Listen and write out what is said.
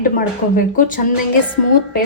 ಮಾಡ್ಕೋಬೇಕು. ಚೆಂದಂಗೆ ಸ್ಮೂತ್.